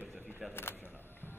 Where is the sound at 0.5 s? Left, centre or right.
Left.